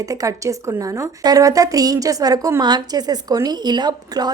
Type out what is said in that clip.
అయితే కట్ చేసుకున్నాను. తర్వాత 3 ఇంచెస్ వరకు మార్క్ చేసేసుకొని ఇలా క్లాత్.